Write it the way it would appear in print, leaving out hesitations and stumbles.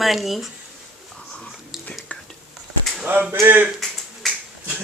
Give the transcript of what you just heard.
Money. Very good. Love, babe.